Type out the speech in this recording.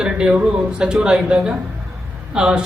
ರೆಡ್ಡಿ ಅವರು ಸಚಿವರಾಗಿದ್ದಾಗ.